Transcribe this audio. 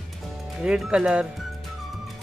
Red color.